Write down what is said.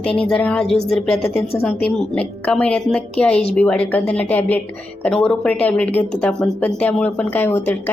त्यांनी जर हा ज्यूस जर पिला तर त्यांचं सांगते एका महिन्यात नक्की HB वाढेल, कारण त्यांना टॅबलेट, कारण वरोपर टॅबलेट घेतो आपण, पण त्यामुळं पण काय होतं.